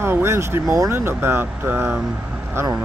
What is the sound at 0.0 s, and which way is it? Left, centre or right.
Speech, right.